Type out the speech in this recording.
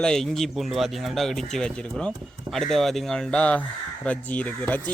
இஞ்சி பூண்டு பார்த்தீங்கன்னா இடித்து வச்சிருக்கிறோம். அடுத்து பார்த்தீங்கன்னா ரஜ்ஜி இருக்குது. ரஜ்ஜி.